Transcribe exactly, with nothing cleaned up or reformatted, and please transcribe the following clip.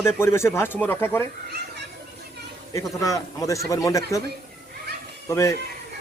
আমাদের পরিবেশের ভারসাম্য রক্ষা করে, এই কথাটা আমাদের সবার মনে রাখতে হবে। তবে।